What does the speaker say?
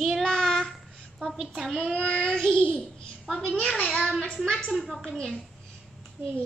Gila, popit semua. Popitnya macam-macam pokoknya. Ini.